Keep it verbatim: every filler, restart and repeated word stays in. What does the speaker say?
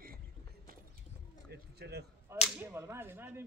آره دیگه بالا من من.